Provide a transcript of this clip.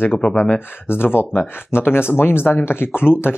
jego problemy zdrowotne. Natomiast moim zdaniem taki